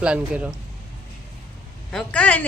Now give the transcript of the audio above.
Plan કર્યો? હવે કાંઈ.